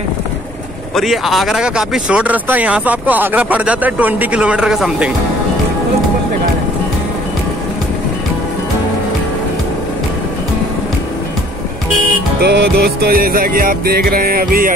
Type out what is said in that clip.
और ये आगरा का काफी शॉर्ट रास्ता है, यहाँ से आपको आगरा पड़ जाता है 20 किलोमीटर का समथिंग। तो दोस्तों जैसा कि आप देख रहे हैं अभी।